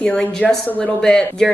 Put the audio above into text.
Feeling just a little bit, you're